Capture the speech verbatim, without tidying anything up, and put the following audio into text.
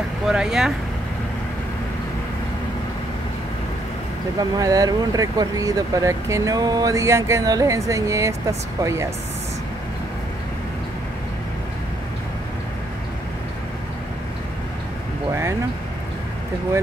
Por allá. Les vamos a dar un recorrido para que no digan que no les enseñé estas joyas. Bueno, este fue